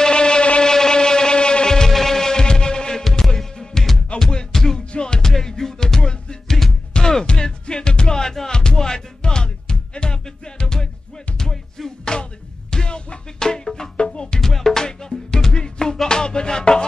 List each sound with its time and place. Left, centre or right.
0.0 s vehicle: left
1.9 s heart sounds: centre; by 3.0 s left
3.0 s music: centre; by 5.3 s left
5.3 s music: centre
5.9 s music: left
6.4 s music: centre; by 8.2 s left
8.2 s music: centre
12.0 s music: left
14.4 s music: centre